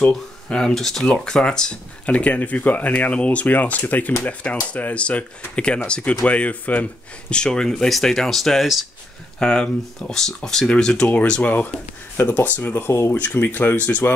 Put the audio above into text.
Just to lock that. And again, if you've got any animals, we ask if they can be left downstairs. So again, that's a good way of ensuring that they stay downstairs. Obviously there is a door as well at the bottom of the hall which can be closed as well.